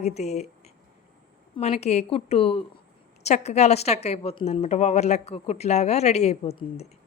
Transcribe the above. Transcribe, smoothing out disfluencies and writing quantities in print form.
లాగితే మనకి కుట్టు చక్కగా అలా స్టక్ అయిపోతుంది అనమాట. ఓవర్లాక్ కుట్టులాగా రెడీ అయిపోతుంది.